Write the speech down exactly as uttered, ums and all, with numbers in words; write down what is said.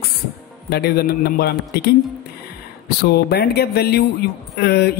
That is the number I'm taking. So band gap value, you, uh,